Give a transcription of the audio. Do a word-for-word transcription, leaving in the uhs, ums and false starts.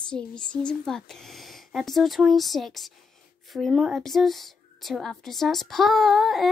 Series Season five, Episode twenty-six. Three more episodes till after starts party.